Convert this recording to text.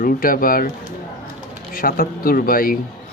Root over 77 by.